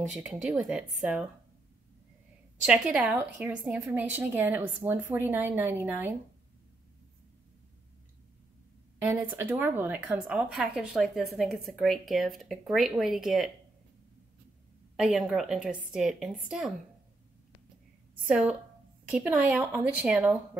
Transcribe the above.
You can do with it. So check it out. Here's the information again. It was $149.99. And it's adorable, and it comes all packaged like this. I think it's a great gift, a great way to get a young girl interested in STEM. So keep an eye out on the channel.